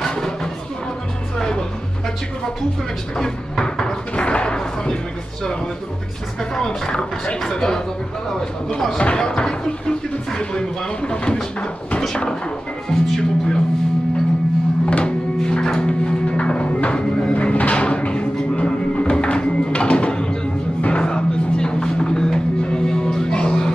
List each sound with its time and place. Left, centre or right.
0.1 s music: centre
3.2 s cupboard open or close: centre
6.5 s speech: centre
8.9 s speech: left
12.9 s speech: centre
14.9 s music: left